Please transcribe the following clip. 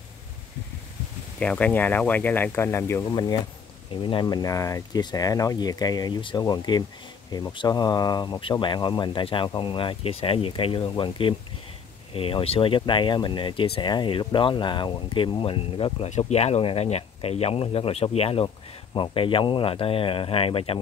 Chào cả nhà đã quay trở lại kênh làm vườn của mình nha. Thì bữa nay mình chia sẻ nói về cây vú sữa hoàng kim. Thì một số bạn hỏi mình tại sao không chia sẻ về cây hoàng kim. Thì hồi xưa trước đây mình chia sẻ thì lúc đó là hoàng kim của mình rất là sốt giá luôn nha cả nhà. Cây giống nó rất là sốt giá luôn. Một cây giống là tới 200-300.